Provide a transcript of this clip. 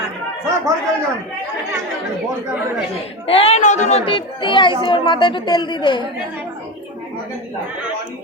সব ঘরে চলে যান। এই নতুন অতিথি আইসে, ওর মাথায় একটু তেল দি দে।